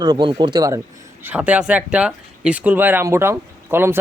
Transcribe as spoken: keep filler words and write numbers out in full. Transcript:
রোপণ করতে পারেন। সাথে আছে একটা স্কুল বাই রামবুটাম কলম।